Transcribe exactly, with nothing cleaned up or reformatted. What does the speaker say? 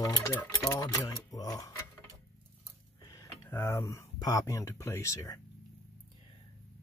That ball joint will um, pop into place here.